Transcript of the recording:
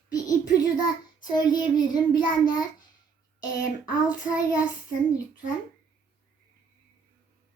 Bir ipucu da söyleyebilirim. Bilenler alta yazsın lütfen.